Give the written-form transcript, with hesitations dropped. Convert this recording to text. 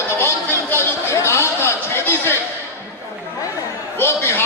दबंग film का जो किरदार था छेदी सिंह, वो बिहार।